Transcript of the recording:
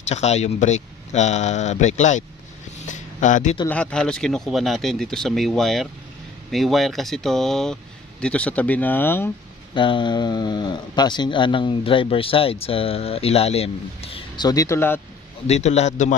Tsaka yung brake light. Dito lahat halos kinukuha natin dito sa may wire. May wire kasi to dito sa tabi ng ng driver side sa ilalim. So dito lahat.